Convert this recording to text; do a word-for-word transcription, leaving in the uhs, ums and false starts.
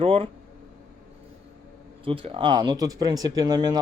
Тут, а, ну тут, в принципі, номінал.